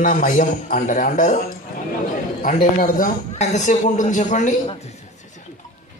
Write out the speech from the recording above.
అన్నమయం అంటారు. ఏమంటారు అంటే ఏమిటి అర్థం? ఎంతసేపు ఉంటుంది చెప్పండి?